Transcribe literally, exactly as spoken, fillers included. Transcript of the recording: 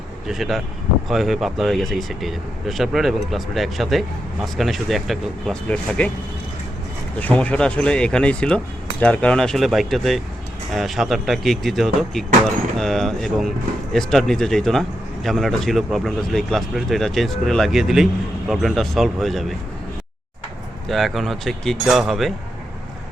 যে সেটা ক্ষয় হয়ে পাতলা হয়ে গেছে এই সাইডে। দেখুন, প্রেশার প্লেট এবং ক্লাচ প্লেট একসাথে, মাঝখানে শুধু একটা ক্লাচ প্লেট থাকে। তো সমস্যাটা আসলে এখানেই ছিল, যার কারণে আসলে বাইকটাতে সাত আটটা কিক দিতে হতো, কিক দেওয়ার এবং স্টার্ট নিতে চাইতো না। ঝামেলাটা ছিল, প্রবলেমটা ছিল এই ক্লাচ প্লেট। তো এটা চেঞ্জ করে লাগিয়ে দিলেই প্রবলেমটা সলভ হয়ে যাবে। তো এখন হচ্ছে কিক দেওয়া হবে।